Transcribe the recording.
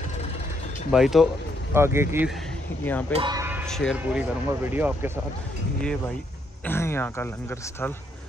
भाई। तो आगे की यहाँ पे शेयर पूरी करूँगा वीडियो आपके साथ। ये भाई यहाँ का लंगर स्थल।